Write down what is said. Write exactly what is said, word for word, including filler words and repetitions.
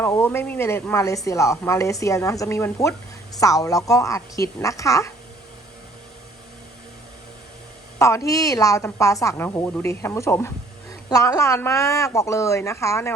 โอ้ไม่มีมาเลเซียหรอ มาเลเซียนะ จะมีวันพุธเสาร์แล้วก็อาทิตย์นะคะ ตอนที่ลาวจำปาสักนะโหดูดิท่านผู้ชม ร้านลานมากบอกเลยนะคะใน